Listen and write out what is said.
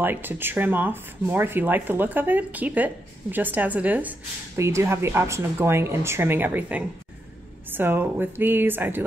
Like to trim off more. If you like the look of it, keep it just as it is, but you do have the option of going and trimming everything. So with these, I do